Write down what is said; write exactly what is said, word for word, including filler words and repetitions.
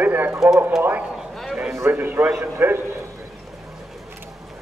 Our qualifying and registration tests.